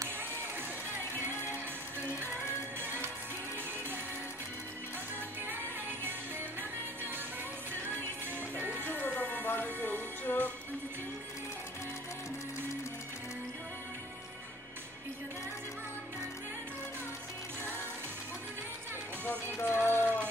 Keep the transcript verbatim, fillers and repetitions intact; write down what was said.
자, 우측으로도 한번 봐주세요. 우측. 네, 감사합니다.